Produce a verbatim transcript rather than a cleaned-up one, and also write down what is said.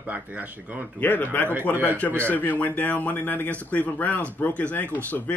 Back they actually going through. right now, Yeah, the backup right? yeah, quarterback Trevor yeah. Siemian went down Monday night against the Cleveland Browns, broke his ankle, severe.